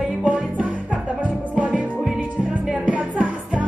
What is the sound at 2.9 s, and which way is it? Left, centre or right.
Music, right.